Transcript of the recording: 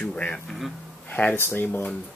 Zyuran had its name on